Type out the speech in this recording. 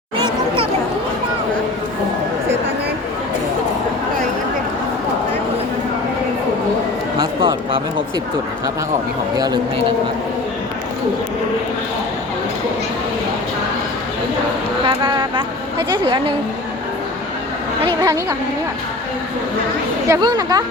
แม่ต้องจับแบบนี้ไม่ได้ เสียตังค์ไง จ่ายเงินเด็ก พาสปอร์ตความไม่ครบ10จุดนะครับ ทางออกมีของที่ระลึกให้นะครับ ไปไปไปไปให้เจ๊ถืออันนึง อันนี้ไปทางนี้ก่อนทางนี้ก่อน อย่าพึ่งนะก็